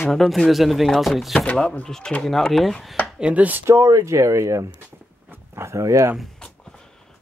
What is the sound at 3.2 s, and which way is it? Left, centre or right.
Speech, right.